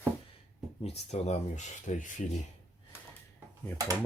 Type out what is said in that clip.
Nic to nam już w tej chwili nie pomoże.